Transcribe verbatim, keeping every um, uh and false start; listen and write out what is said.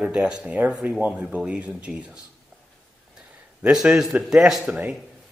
Destiny, everyone who believes in Jesus. This is the destiny.